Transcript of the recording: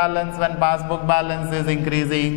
Balance when passbook balance is increasing.